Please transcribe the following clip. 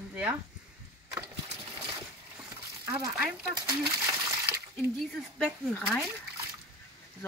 Sehr. Aber einfach hier in dieses Becken rein. So.